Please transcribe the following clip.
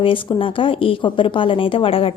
వేసుకున్నాక ఈ కొబ్బరి పాలను అయితే వడగట్టాలి.